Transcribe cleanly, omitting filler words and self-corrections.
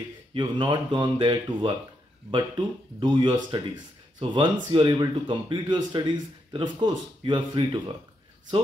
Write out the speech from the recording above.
You have not gone there to work, but to do your studies. So once you are able to complete your studies, then of course you are free to work. So